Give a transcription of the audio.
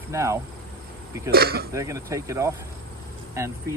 Now, because they're going to take it off and feed.